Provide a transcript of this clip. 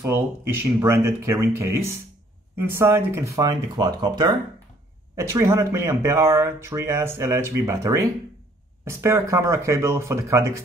Full Eachine branded carrying case. Inside you can find the quadcopter, a 300 mAh 3S LHV battery, a spare camera cable for the Caddx